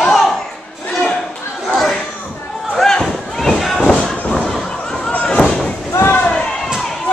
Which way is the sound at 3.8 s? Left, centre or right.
Left.